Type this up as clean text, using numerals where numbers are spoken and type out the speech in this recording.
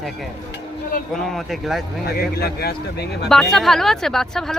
থেকে কোনো মতে গ্লাস ভেঙে গ্লাসটা ভেঙে। বাচ্চা ভালো আছে? বাচ্চা ভালো।